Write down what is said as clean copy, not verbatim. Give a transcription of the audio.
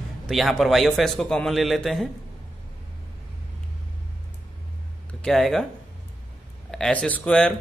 तो यहाँ पर Y of S को कॉमन ले लेते हैं, तो क्या आएगा, S square.